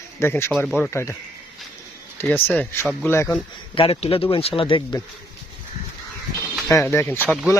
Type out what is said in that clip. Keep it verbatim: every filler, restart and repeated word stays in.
দেখেন সবার বড়টা এটা, ঠিক আছে? সবগুলো এখন গাড়ি তুলে দেবো ইনশাল্লাহ, দেখবেন। হ্যাঁ দেখেন সবগুলো।